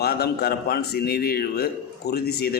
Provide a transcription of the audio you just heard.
வாதம், கரப்பான், நீரிழிவு, குருதி சீத.